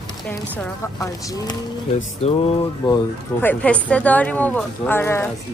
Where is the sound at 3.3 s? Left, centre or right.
Centre.